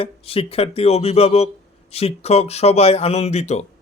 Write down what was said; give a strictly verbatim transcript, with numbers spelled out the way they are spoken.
শিক্ষার্থী, অভিভাবক, শিক্ষক সবাই আনন্দিত।